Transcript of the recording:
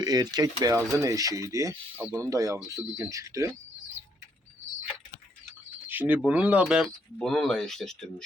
Erkek beyazın eşiydi. Bunun da yavrusu bugün çıktı. Şimdi bununla ben bununla eşleştirmiştim.